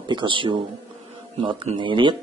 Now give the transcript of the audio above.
because you not need it.